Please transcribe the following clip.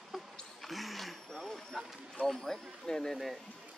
ដាក់ដុំហើយនេះនេះនេះ។